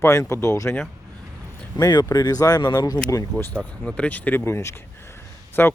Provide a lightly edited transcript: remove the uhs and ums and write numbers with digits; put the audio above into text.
Пагін подовження. Ми його прирізаємо на наружну бруньку, ось так, на 3-4 брунючки. Це.